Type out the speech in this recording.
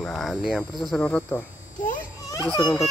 Ah, Liam, préstaselo un rato. ¿Qué? Préstaselo un rato.